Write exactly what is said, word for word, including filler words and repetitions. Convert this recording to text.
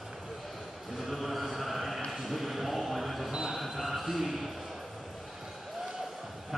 In the blue wrestles out of Ash, William Baldwin, his opponent, the top seed.